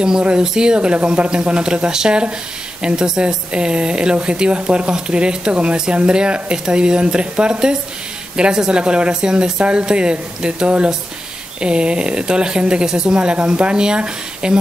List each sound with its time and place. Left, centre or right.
0.0 s speech: centre